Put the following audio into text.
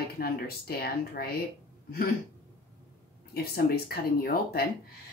I can understand, right? If somebody's cutting you open.